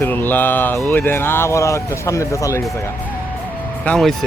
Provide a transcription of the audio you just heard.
ওই দেন আবার আর একটা সামনের দিয়ে চালিয়ে গেছে গা। কাম হইছে।